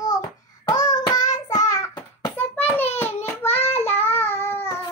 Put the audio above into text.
Umasa sa paniniwala.